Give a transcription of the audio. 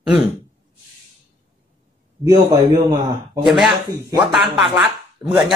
เบี้ยวไปเบี้ยวมา เห็นไหมฮะวัดตาลปากลัดเหมือนกัน